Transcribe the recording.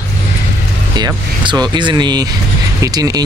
Yep. So hizi ni 18.